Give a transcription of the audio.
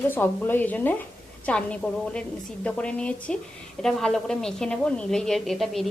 সবগুলোই এই জন্যে চাটনি করবো বলে সিদ্ধ করে নিয়েছি। এটা ভালো করে মেখে নেবো, নিলেই এটা বেরিয়ে।